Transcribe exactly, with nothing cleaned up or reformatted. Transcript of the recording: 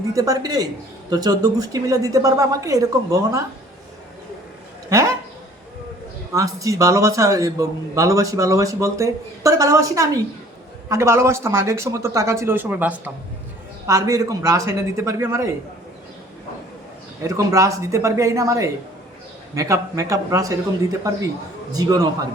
দিতে পারবি রে? তোর চোদ্দ গোষ্ঠী মিলে দিতে পারবে আমাকে এরকম গহনা? হ্যাঁ, আসছিস ভালোবাসা, এ, ব- ভালোবাসি ভালোবাসি বলতে। তোরে ভালোবাসি না আমি, আগে ভালোবাসতাম, আগে এক সময় তো টাকা ছিল, ওই সময় বাসতাম। পারবি এরকম ব্রাশ এনে দিতে পারবি আমারে? এরকম ব্রাশ দিতে পারবি আইনা আমারে? Makeup makeup brush এরকম দিতে পারবি? জীবনও পারবি।